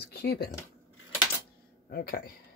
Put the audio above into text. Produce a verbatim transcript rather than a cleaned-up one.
Cuban. Okay.